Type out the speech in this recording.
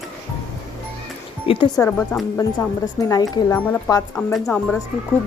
इथे सरबत आंब्यांचा आमरस मी नाही केला. मला 5 आंब्यांचा आमरस पण खूप.